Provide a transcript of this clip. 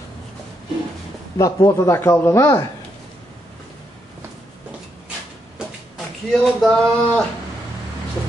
Da ponta da cauda lá. Aqui ela dá.